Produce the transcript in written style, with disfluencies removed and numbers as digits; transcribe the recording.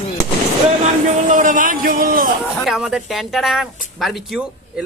আমাদের ট্যান্টারা বারবিকিউ।